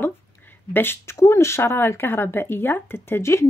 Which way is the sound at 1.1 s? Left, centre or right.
Left.